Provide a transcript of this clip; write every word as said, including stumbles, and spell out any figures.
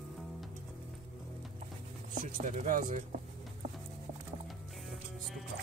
trzy cztery razy. Trochę stuka.